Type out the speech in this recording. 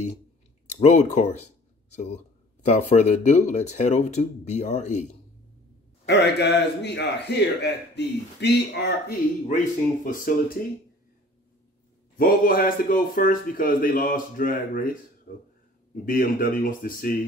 Road course. So without further ado, let's head over to BRE. All right, guys, we are here at the BRE racing facility. Volvo has to go first because they lost the drag race. So BMW wants to see